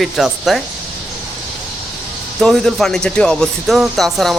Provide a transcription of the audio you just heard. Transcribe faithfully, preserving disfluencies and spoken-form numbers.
Fit রাস্তায় তৌহিদুল ফার্নিচারটি অবস্থিত। তাছাড়া।